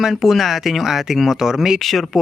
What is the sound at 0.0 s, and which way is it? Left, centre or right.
Speech, centre.